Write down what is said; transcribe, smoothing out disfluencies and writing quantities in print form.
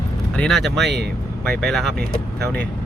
อันนี้น่าจะไหม้ไปแล้วครับนี่แถวนี้